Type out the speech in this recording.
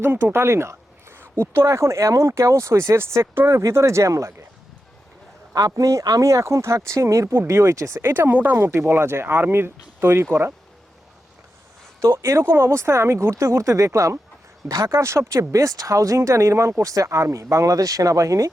একদম টোটালি না। উত্তরা এখন এমন ক্যাওস হয়েছে, সেক্টরের ভিতরে জ্যাম লাগে। আমি এখন থাকছি মিরপুর ডিওএইচএস, এটা মোটামুটি বলা যায় আর্মির তৈরি করা। তো এরকম অবস্থায় আমি ঘুরতে ঘুরতে দেখলাম ঢাকার সবচেয়ে বেস্ট হাউজিংটা নির্মাণ করছে আর্মি, বাংলাদেশ সেনাবাহিনী।